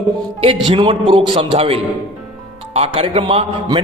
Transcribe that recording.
એ ઝીણવટપૂર્વક સમજાવેલ. આ કાર્યક્રમમાં.